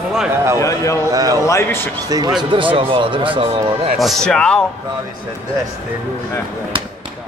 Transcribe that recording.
Evo, Jel lajviše? Stigli su, drž samo malo, drž samo malo. Ne, Ćao! Pravi se, gde ste ljudi?